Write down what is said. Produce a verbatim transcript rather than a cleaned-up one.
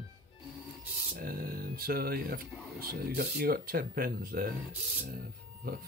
And so you have, so you got you got ten pens there uh,